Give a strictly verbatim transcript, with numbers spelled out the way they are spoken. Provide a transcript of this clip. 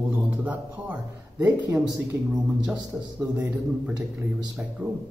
On to that power. They came seeking Roman justice, though they didn't particularly respect Rome.